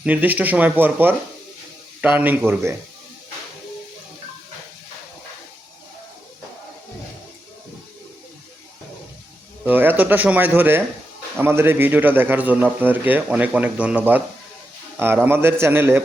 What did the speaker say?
নির্দিষ্ট সময় পর পর টার্নিং করবে। তো এতটা সময় ধরে আমাদের এই ভিডিওটা দেখার জন্য আপনাদেরকে অনেক অনেক ধন্যবাদ। আর আমাদের চ্যানেলে